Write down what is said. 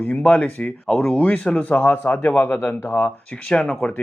ಹಿಂಬಾಲಿಸಿ ಅವರು ಊಹಿಸಲು ಸಹ ಸಾಧ್ಯವಾಗದಂತಹ ಶಿಕ್ಷೆಯನ್ನು ಕೊಡ್ತೀವಿ.